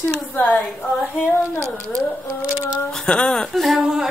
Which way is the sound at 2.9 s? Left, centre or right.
Centre.